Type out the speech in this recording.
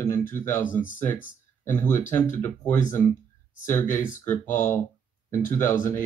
In 2006 and who attempted to poison Sergei Skripal in 2008.